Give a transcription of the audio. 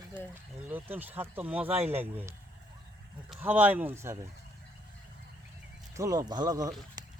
নতুন শাক তো মজাই লাগবে, খাওয়াই মন চাবে। তোলো ভালো।